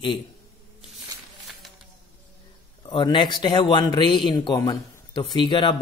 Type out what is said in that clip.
A। और नेक्स्ट है one ray in common. तो फिगर आप।